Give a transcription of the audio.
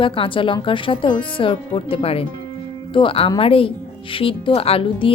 বা কাঁচা লঙ্কার সাথেও সার্ভ করতে পারেন। তো আমার এই সিদ্ধ আলু দিয়ে।